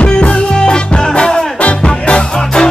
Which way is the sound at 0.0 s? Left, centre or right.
Left.